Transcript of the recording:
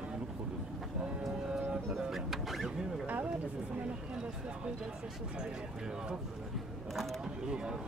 Aber das ist immer noch kein besseres Bild als das, was wir hatten.